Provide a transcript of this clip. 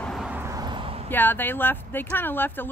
Yeah, they kind of left a